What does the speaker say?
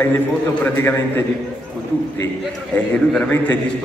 Le foto praticamente di tutti e lui veramente è disponibile.